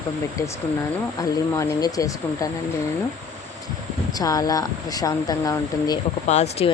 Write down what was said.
పెట్టేసుకున్నాను. అర్లీ మార్నింగే చేసుకుంటానండి నేను. చాలా ప్రశాంతంగా ఉంటుంది, ఒక పాజిటివ్.